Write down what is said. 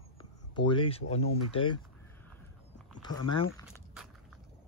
Boilies, what I normally do. Put them out.